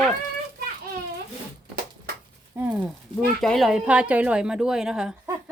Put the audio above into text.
ดูจอยลอยพาจอยลอยมาด้วยนะคะ